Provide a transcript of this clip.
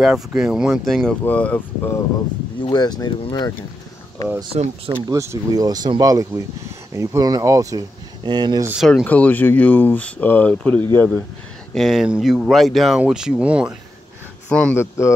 Africa and one thing of U.S. Native American, symbolistically or symbolically, and you put it on the altar, and there's certain colors you use to put it together, and you write down what you want from the